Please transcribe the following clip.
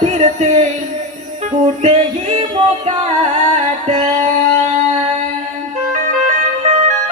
फिरते कुठेही मोकाट.